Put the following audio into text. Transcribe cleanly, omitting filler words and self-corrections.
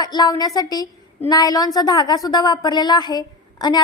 लावण्यासाठी नायलॉनचा धागा सुद्धा वापरलेला आहे. आणि.